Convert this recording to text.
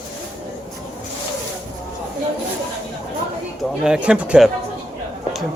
그다음에 캠프캡.